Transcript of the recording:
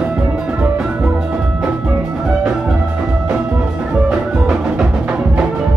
(no speech)